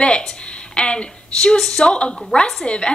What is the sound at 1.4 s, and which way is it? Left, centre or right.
Speech, centre.